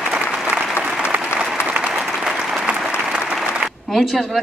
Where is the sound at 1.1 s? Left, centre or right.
Right.